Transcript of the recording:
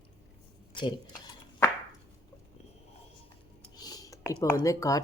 சரி, இப்போ வந்து.